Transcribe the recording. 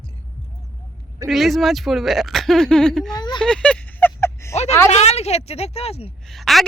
ইলিশ মাছ পড়বে। ওই তো জাল খেচ্ছে, দেখতে পাসনি? আগে।